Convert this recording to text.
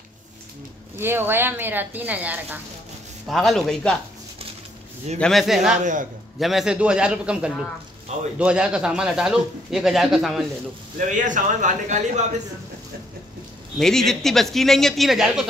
ये हो गया मेरा 3000 का। पागल हो गई का? जब ऐसे है ना, जब ऐसे 2000 रुपये कम कर लो, 2000 का सामान हटा लो, 1000 का सामान ले लो। ले भैया सामान बाहर निकालिए वापस। मेरी जितनी बस की नहीं है 3000 को।